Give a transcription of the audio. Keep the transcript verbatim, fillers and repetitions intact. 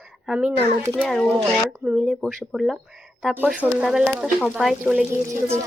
আমি, ননদিনী আর ওর বর মিলে বসে পড়লাম। তারপর সন্ধ্যাবেলা তো সবাই চলে গিয়েছিল।